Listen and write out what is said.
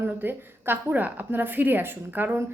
কাকুরা আপনারা ফিরে আসুন, কারণ।